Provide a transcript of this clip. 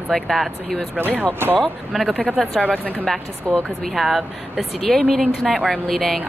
Like that, so he was really helpful. I'm gonna go pick up that Starbucks and come back to school because we have the CDA meeting tonight where I'm leading.